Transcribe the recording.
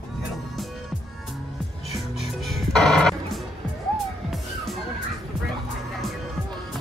Get him.